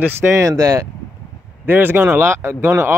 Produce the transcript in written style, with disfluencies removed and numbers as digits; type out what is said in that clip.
Understand that there's gonna